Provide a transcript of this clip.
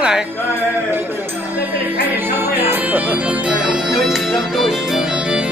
来。在这里开演唱会啊！有紧张，各位。